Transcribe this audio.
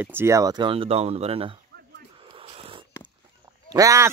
Chia भत्काउनु त दम हुनु परेन।